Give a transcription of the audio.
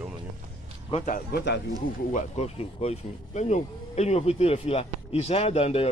Gɔta gɔta vi wo wa kɔ fi menyo enyo ƒete le fi la is higher than the.